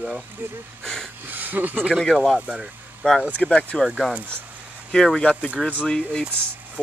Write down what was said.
Though. He's gonna get a lot better. All right, let's get back to our guns. Here we got the Grizzly 8.